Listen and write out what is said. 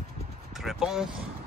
Très bon.